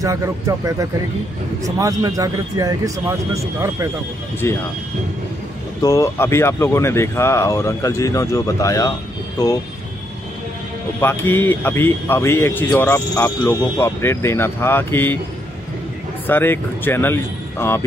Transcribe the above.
जागरूकता पैदा करेगी, समाज में जागृति आएगी, समाज में सुधार पैदा होगा। जी हाँ, तो अभी आप लोगों ने देखा और अंकल जी ने जो बताया, तो बाकी अभी एक चीज़ और आप लोगों को अपडेट देना था कि सर एक चैनल अभी।